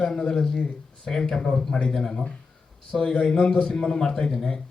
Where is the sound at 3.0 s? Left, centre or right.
Left.